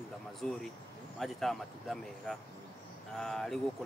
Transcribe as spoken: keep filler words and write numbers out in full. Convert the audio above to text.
Matunda Mazuri, manjĩtaga Matunda Mega. Na rĩu gũkũ.